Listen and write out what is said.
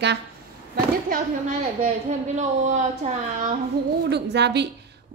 Và tiếp theo thì hôm nay lại về thêm cái lô trà hũ đựng gia vị.